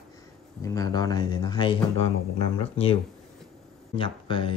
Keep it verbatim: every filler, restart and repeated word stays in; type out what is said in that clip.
Nhưng mà đôi này thì nó hay hơn đôi một một năm rất nhiều. Nhập về.